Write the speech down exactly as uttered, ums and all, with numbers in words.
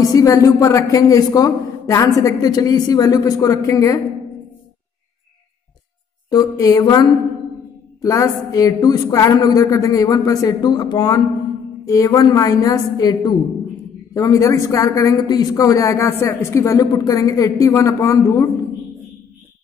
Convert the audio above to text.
इसी वैल्यू पर रखेंगे इसको, ध्यान से देखते चलिए, इसी वैल्यू पर इसको रखेंगे तो a one plus a two square हम लोग इधर कर देंगे, a one plus a two upon a one minus a two। जब हम इधर स्क्वायर करेंगे तो इसका हो जाएगा, इसकी वैल्यू पुट करेंगे eighty one upon root.